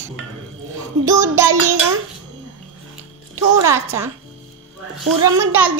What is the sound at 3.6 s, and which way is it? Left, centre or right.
Speech, centre.